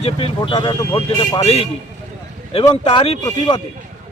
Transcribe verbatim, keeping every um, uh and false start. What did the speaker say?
বিজেপির ভোটাররা তো ভোট দিতে পারেইনি এবং তারই প্রতিবাদে।